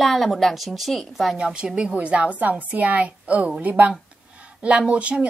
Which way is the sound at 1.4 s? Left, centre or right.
Centre.